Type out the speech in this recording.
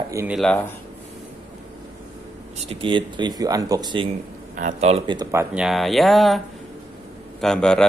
Inilah sedikit review unboxing, atau lebih tepatnya ya gambaran.